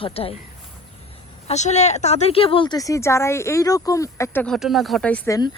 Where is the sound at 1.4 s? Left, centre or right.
Left.